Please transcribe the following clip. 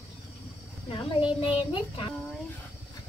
Nó mà lên đây em hết cả.